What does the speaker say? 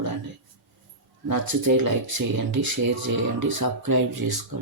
నచ్చితే లైక్ చేయండి, షేర్ చేయండి, సబ్స్క్రైబ్ చేసుకోండి.